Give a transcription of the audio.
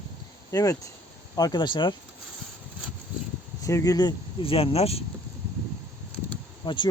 Evet arkadaşlar, sevgili izleyenler, açıyorum.